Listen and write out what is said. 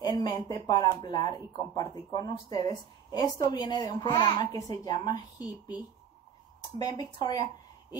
En mente para hablar y compartir con ustedes. Esto viene de un programa que se llama Hippie. Ven, Victoria.